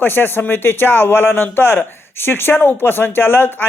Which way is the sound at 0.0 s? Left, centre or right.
Left.